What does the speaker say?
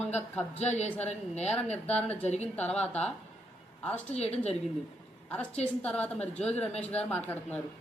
కబ్జా చేశారని నేర నిర్ధారణ జరిగిన తర్వాత అరెస్ట్ చేయడం జరిగింది. అరెస్ట్ చేసిన తర్వాత మరి జోగి రమేష్ గారు మాట్లాడుతున్నారు.